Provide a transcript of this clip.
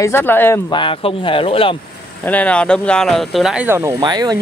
Rất là êm và không hề lỗi lầm. Thế nên là đâm ra là từ nãy giờ nổ máy.